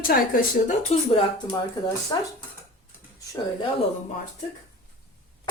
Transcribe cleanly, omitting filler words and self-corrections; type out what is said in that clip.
Çay kaşığı da tuz bıraktım arkadaşlar. Şöyle alalım artık.